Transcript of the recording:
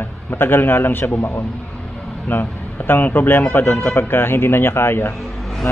Matagal nga lang siya bumaon, no? At ang problema pa doon kapag ka hindi na niya kaya,